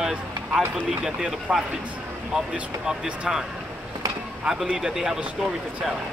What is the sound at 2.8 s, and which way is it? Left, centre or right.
Speech, centre.